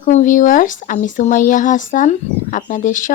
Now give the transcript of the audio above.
Viewers, আমি সুমাইয়া হাসান আপনাদের।